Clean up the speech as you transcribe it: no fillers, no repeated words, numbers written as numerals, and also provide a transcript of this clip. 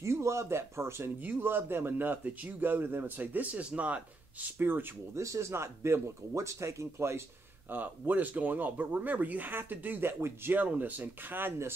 If you love that person, you love them enough that you go to them and say, this is not spiritual, this is not biblical, what's taking place, what is going on. But remember, you have to do that with gentleness and kindness.